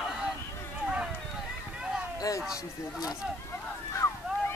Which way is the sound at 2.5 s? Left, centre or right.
Left.